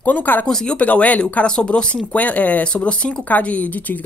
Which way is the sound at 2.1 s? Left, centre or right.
Left.